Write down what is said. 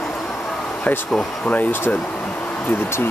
High school, when I used to do the